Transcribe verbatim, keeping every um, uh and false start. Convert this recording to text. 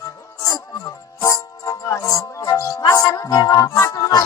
बाल करो तेरे बाप।